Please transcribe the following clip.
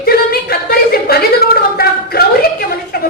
ಕತ್ತರಿಸಿ ಬಗೆದು ನೋಡುವಂತಹ ಕ್ರೌರ್ಯಕ್ಕೆ ಮನುಷ್ಯ.